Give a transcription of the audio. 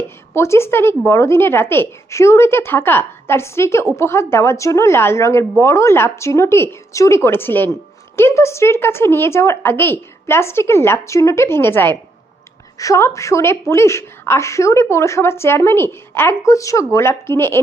25 তারিখ বড়দিনের রাতে সিউড়িতে থাকা তার স্ত্রীকে উপহার দেওয়ার জন্য লাল রঙের বড় লাভ চিহ্নটি চুরি করেছিলেন, কিন্তু স্ত্রীর কাছে নিয়ে যাওয়ার আগেই প্লাস্টিকের লাভ চিহ্নটি ভেঙে যায়। সব শুনে পুলিশ আর সিউড়ি পৌরসভার চেয়ারম্যানই একগুচ্ছ গোলাপ কিনে।